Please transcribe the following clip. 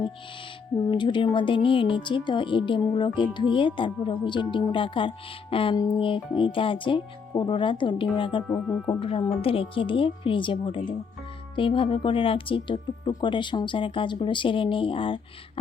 আমি ঝুড়ির মধ্যে নিয়ে নিচ্ছি। তো এই ডিমগুলোকে ধুয়ে তারপরে ওই যে ডিম রাখার এটা আছে কৌটোটা, তো ডিম রাখার কৌটোটার মধ্যে রেখে দিয়ে ফ্রিজে ভরে দেবো। তো এইভাবে করে রাখছি। তো টুকটুক করে সংসারের কাজগুলো সেরে নেই। আর।